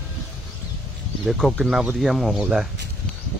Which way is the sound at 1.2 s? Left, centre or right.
Centre.